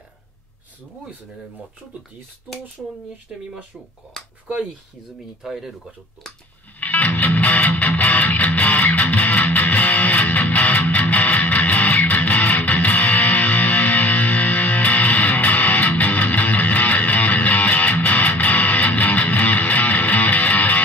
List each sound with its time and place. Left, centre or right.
3.3 s speech: centre
4.2 s speech: centre
5.4 s speech: centre
6.8 s music: left